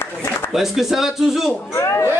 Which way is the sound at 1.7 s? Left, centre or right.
Left.